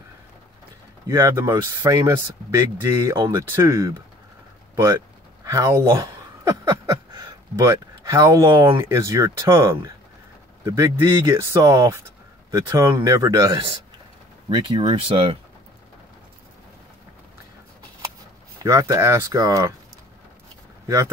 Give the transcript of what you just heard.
You have the most famous Big D on the tube, but how long? But how long is your tongue? The Big D gets soft, the tongue never does. Ricky Russo. You have to ask.